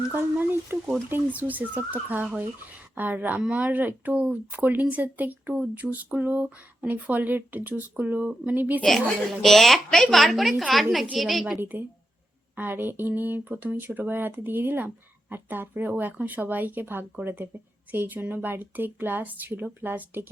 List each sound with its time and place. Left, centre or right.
0.1 s speech: right
8.8 s a woman's voice: centre
11.5 s speech: right